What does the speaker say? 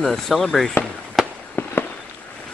The celebration.